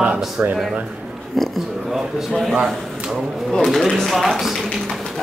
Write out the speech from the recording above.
Not in the frame, am I? So go up this way. All right. Oh, in the box.